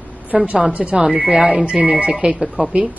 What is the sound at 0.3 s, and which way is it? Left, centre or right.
Speech, right.